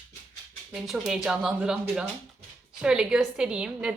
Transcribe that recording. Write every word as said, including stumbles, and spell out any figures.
Beni çok heyecanlandıran bir an. Şöyle göstereyim.